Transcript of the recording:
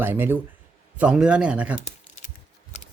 ไหร่ไม่รู้ สองเนื้อเนี่ยนะครับ